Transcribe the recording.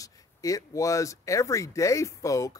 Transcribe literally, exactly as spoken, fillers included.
It was everyday folk.